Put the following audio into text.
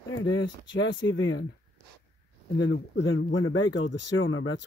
There it is, chassis VIN. And then Winnebago, the serial number, that's